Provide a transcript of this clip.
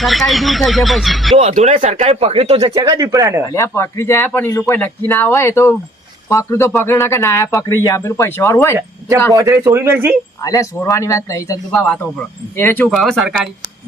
સરકારી જેવું થઈ છે પછી. તો વધુ નહીં, સરકારે પકડી તો જશે કે દીપડાને? અલ્યા, પકડી જાય પણ એનું કોઈ નક્કી ના હોય. એ તો પકડું તો પકડી, ના કે ના પકડી ગયા, પેલું પૈસા વાળું હોય ને. ત્યાં પોતરે છોડી મેલજી. અલ્યા, સોરવાની વાત નહીં ચંદુભા, વાત સાંભળો. એને શું કહે સરકારી?